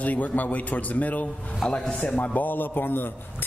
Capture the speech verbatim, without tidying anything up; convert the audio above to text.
Work my way towards the middle. I like to set my ball up on the